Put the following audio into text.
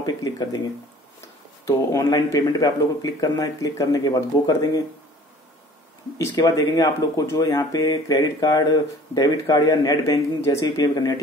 पे क्लिक कर देंगे। तो ऑनलाइन पेमेंट पे आप लोग को क्लिक करना है। क्लिक करने के बाद गो कर देंगे। इसके बाद देखेंगे आप लोग को जो यहाँ पे credit card, debit card या नेट बैंकिंग जैसे भी पेमेंट करनी है।